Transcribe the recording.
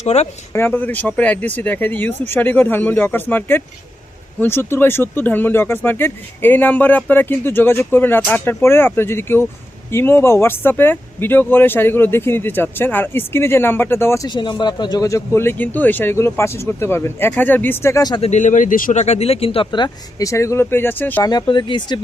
করা। আমি আপনাদেরকে শপের অ্যাড্রেসটি দেখাই দিই, Yusuf শাড়িঘর, Dhanmondi hawkers market, 69/70 Dhanmondi hawkers market. এই নাম্বারে আপনারা কিন্তু যোগাযোগ করবেন রাত 8টার পরে। আপনারা যদি কেউ ইমো বা হোয়াটসঅ্যাপে ভিডিও কলে শাড়িগুলো দেখে নিতে চাচ্ছেন, আর স্ক্রিনে যে নাম্বারটা দেওয়া আছে সেই নাম্বার আপনারা যোগাযোগ করলে কিন্তু এই শাড়িগুলো পারচেজ করতে পারবেন। 1020 টাকা, সাথে ডেলিভারি 150 টাকা দিলে কিন্তু আপনারা এই শাড়িগুলো পেয়ে যাচ্ছেন। আমি আপনাদেরকে স্টেপ